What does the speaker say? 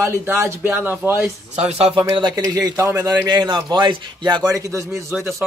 Qualidade, BA na voz. Salve, salve família daquele jeitão, Menor MR na voz. E agora que 2018 é só.